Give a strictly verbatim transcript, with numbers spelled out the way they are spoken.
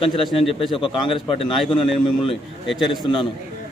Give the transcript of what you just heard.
అని చెప్పేసి ఒక కాంగ్రెస్ పార్టీ నాయకుని నేను మిమ్మల్ని హెచ్చరిస్తున్నాను.